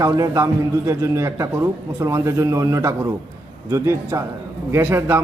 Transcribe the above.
চাউলের দাম হিন্দুদের জন্য একটা করুক, মুসলমানদের জন্য অন্যটা করুক। যদি গ্যাসের দাম।